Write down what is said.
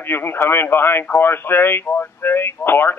You can come in behind Car C, park.